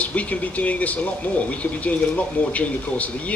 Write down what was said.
We can be doing this a lot more. We could be doing a lot more during the course of the year.